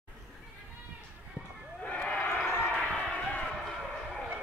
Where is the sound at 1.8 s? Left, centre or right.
Left.